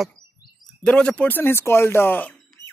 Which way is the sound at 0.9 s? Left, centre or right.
Centre.